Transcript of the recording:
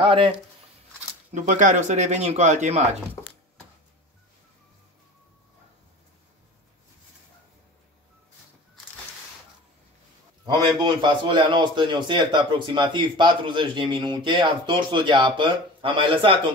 Are, după care o să revenim cu alte imagini. Oameni buni, fasolea noastră ne-o fiert aproximativ 40 de minute, am stors-o de apă, am mai lăsat-o.